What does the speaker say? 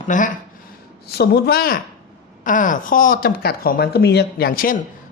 นะฮะ สมมุติว่า ข้อจำกัดของมันก็มีอย่างเช่น